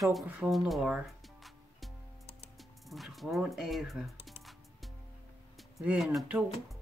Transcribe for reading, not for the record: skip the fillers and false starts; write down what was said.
Zo gevonden hoor. Ik moet er gewoon even weer naartoe.